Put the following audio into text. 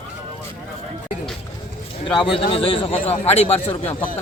મિત્રો, આ બધું તમે જોઈ શકો છો, 1250 રૂપિયા ફક્ત.